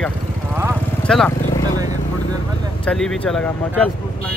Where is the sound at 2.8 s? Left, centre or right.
Centre.